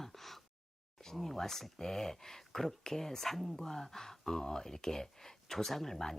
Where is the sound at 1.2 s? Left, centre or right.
Centre.